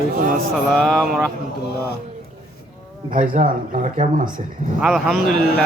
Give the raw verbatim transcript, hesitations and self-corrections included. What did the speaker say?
ওয়ালাইকুম আসসালাম রহমতুল্লাহ। ভাইজান, আপনারা কেমন আছেন? আলহামদুলিল্লাহ।